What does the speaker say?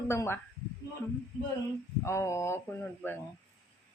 เบิ่งบ่ นุชเบิ่ง โอ้คุณนุชเบิ่ง